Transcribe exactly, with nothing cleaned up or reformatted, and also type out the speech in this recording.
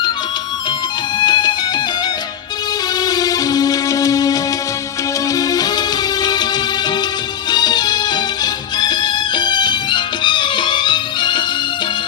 (no speech)